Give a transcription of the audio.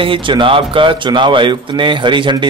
ही चुनाव का चुनाव आयुक्त ने हरी झंडी।